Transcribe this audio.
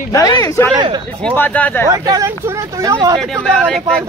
नहीं सुने, इसकी बात आ जाए। ओए टैलेंट सुने तो ये वहां तक तो जाएगा नेपाल।